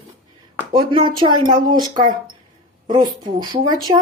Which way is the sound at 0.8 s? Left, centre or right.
Centre.